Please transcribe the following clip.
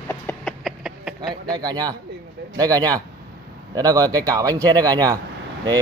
Đây, đây cả nhà. Đây cả nhà. Đây là gọi cái cảo bánh xe đây cả nhà.